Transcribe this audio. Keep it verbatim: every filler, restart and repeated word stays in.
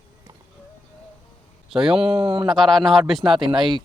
So yung nakaraan na harvest natin ay